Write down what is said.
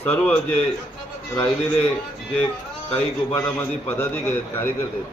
सर्व जे राहिलेले जे काही गोबाटामध्ये पदाधिकारी आहेत, कार्यकर्ते आहेत.